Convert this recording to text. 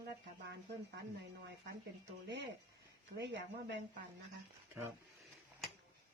รัฐบาลเพิ่นฝันหน่อยๆ ฝันเป็นตัวเลข ก็เลยอยากมาแบ่งปันนะคะ ครับ